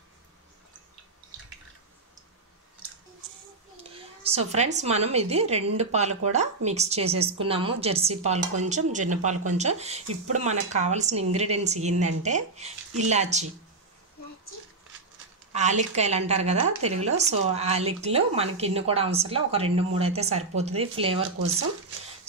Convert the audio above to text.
So friends, మనం ఇది రెండు పాలు కూడా మిక్స్ చేసేసుకున్నాము. జెర్సీ పాలు కొంచెం, జున్ను పాలు కొంచెం. ఇప్పుడు మనకు కావాల్సిన ఇంగ్రీడియంట్స్ ఏంటంటే ఇలాచి, ఆలిక్కాయలు అంటారు కదా తెలుగులో. సో ఆలిక్లు మనకి ఇన్ని కూడా అవసరం, ఒక 2-3 అయితే సరిపోతుంది ఫ్లేవర్ కోసం.